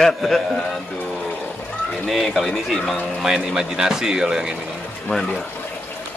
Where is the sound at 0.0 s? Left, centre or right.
Centre.